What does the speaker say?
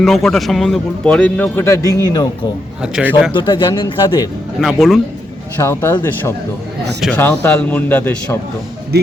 নৌকাটা সম্বন্ধে বলুন। পরের নৌকোটা ডিঙি নৌকো। আচ্ছা, এটা শব্দটা জানেন কাদের? না, বলুন। সাঁওতালদের শব্দ। আচ্ছা। সাঁওতাল মুন্ডাদের শব্দ।